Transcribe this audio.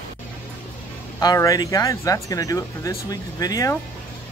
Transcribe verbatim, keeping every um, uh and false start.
Alrighty guys, that's gonna do it for this week's video.